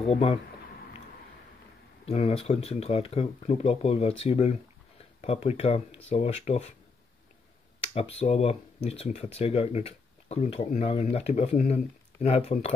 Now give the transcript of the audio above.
Aroma, Ananaskonzentrat, Knoblauchpulver, Zwiebeln, Paprika, Sauerstoff, Absorber, nicht zum Verzehr geeignet, kühl und trocken nageln. Nach dem Öffnen innerhalb von